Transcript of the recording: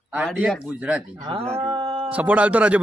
RDX Gujarati. Support આલતો રહેજો.